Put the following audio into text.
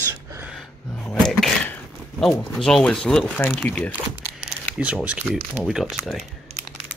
Oh, heck. Oh, there's always a little thank you gift. These are always cute. What we got today?